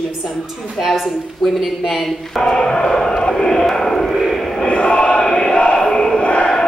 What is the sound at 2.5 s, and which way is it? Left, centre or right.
A man's voice, left.